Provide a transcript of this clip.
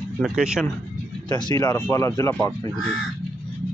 Location तहसील आरिफवाला, ज़िला पाकपतन शरीफ।